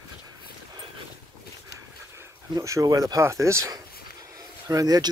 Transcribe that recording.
I'm not sure where the path is. Around the edge of